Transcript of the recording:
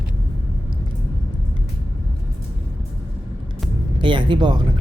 ก็อย่างที่บอกนะ